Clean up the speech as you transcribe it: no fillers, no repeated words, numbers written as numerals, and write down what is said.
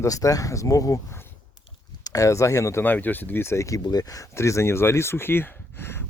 Дасте змогу загинути. Навіть ось дивіться, які були зрізані взагалі сухі.